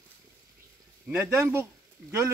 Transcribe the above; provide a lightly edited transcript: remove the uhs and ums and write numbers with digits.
Neden bu göl